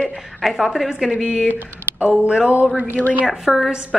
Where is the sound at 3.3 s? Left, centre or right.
Centre.